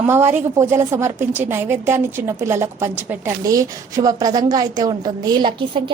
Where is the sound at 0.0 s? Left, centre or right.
Centre.